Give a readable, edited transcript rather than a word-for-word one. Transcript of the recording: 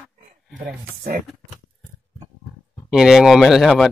Brengsek. Ini yang ngomel sahabat.